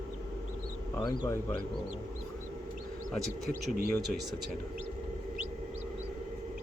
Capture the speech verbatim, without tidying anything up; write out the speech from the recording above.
아이고 아이고 아이고. 아직 탯줄 이어져 있어 쟤는.